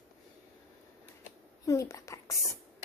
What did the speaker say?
Hindi backpacks.